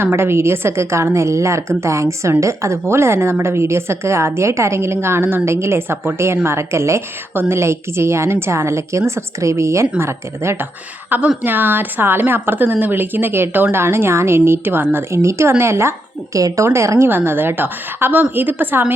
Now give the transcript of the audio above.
നമ്മുടെ വീഡിയോസൊക്കെ കാണുന്ന എല്ലാവർക്കും thanks ഉണ്ട്. അതുപോലെ തന്നെ നമ്മുടെ വീഡിയോസൊക്കെ ആദ്യമായിട്ട് ആരെങ്കിലും കാണുന്നുണ്ടെങ്കിലേ സപ്പോർട്ട് ചെയ്യാൻ മറക്കല്ലേ. ഒന്ന് ലൈക്ക് ചെയ്യാനും ചാനലൊക്കെ ഒന്ന് സബ്സ്ക്രൈബ് ചെയ്യാൻ മറക്കരുത് കേട്ടോ. അപ്പം ഞാൻ സാലിമ അപ്പുറത്ത് നിന്ന് വിളിക്കുന്ന കേട്ടോണ്ടാണ് ഞാൻ എണ്ണീറ്റ് വന്നത്. എണ്ണീറ്റ് വന്നതല്ല, കേട്ടോണ്ട് ഇറങ്ങി വന്നത് കേട്ടോ. അപ്പം ഇതിപ്പോൾ സമയം.